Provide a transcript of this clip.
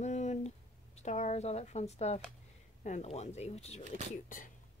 Moon, stars, all that fun stuff, and the onesie, which is really cute.